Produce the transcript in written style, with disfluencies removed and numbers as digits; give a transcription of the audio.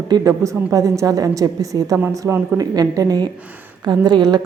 డబ్బు సంపాదించాలి అని చెప్పి సీత మనసులో అనుకుని వెంటనే అందరి ఇళ్ళ.